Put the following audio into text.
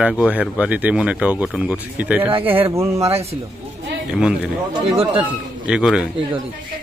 আগে হের বাড়িতে এমন একটা অঘটন ঘটছে কি তাই? এর আগে হের বোন মারা গেছিল। এমন দিনে? এই ঘরটাতে। এ ঘরে? এই ঘরে।